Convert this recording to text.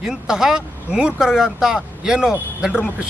ಇಂತಹ ಮೂರ್ಖರಂತ ಏನು ದಂಡ್ರಮುಖಿ.